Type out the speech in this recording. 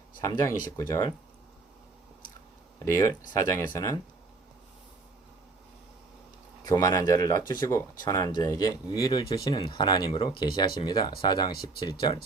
3장 29절 리을 4장에서는 교만한 자를 낮추시고 천한 자에게 위를 주시는 하나님으로 계시하십니다. 4장 17절.